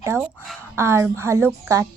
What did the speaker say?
আর ভালো।